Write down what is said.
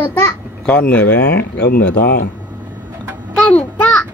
Con nửa bé, ông nửa to. Con to.